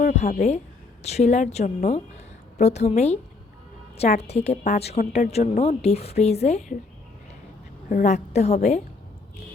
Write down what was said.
ভাবে ছিলার জন্য প্রথমেই 4 থেকে 5 ঘন্টার জন্য ডিপ ফ্রিজে রাখতে হবে।